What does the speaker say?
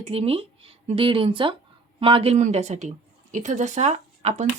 घेतली मी 1.5 इंच मागील मुंड्यासाठी. इथं जसा आपण.